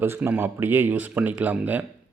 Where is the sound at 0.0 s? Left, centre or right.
Right.